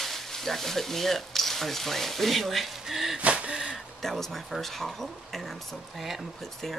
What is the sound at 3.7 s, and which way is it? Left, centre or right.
Speech, centre.